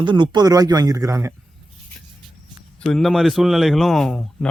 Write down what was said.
வந்து 30 ரூபாய்க்கு வாங்கியிருக்கிறாங்க. ஸோ இந்த மாதிரி சூழ்நிலைகளும்.